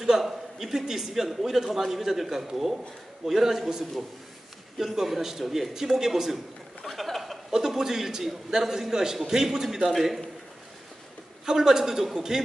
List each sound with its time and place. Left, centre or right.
0.2 s a man's voice: centre
4.9 s a man's voice: centre
6.9 s a sound: centre
7.5 s a man's voice: centre
9.8 s a man's voice: centre
11.4 s a man's voice: centre